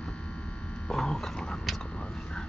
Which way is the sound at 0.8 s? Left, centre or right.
Centre.